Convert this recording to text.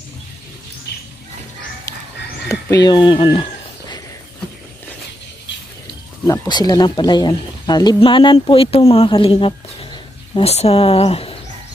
Ito po yung ano. Na po sila ng palayan. Libmanan po ito, mga kalingap. Nasa